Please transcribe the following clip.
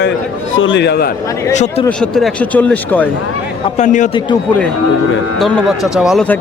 40,000। 70 70 140 কয়। আপনার নিয়ত একটু উপরে। উপরে। ধন্যবাদ চাচা, ভালো থাকবেন।